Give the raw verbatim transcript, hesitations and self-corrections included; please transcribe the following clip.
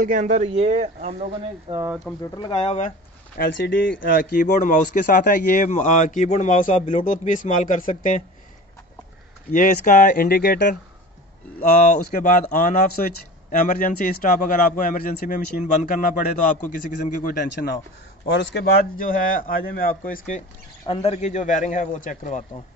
के अंदर ये हम लोगों ने कंप्यूटर लगाया हुआ है, L C D keyboard mouse के साथ है। ये कीबोर्ड माउस आप ब्लूटूथ भी इस्तेमाल कर सकते हैं। ये इसका इंडिकेटर, उसके बाद on off switch, emergency stop, अगर आपको इमरजेंसी में मशीन बंद करना पड़े तो आपको किसी किस्म की कोई टेंशन ना हो। और उसके बाद जो है आज मैं आपको इसके अंदर की जो वायरिंग है वो चेक करवाता हूँ।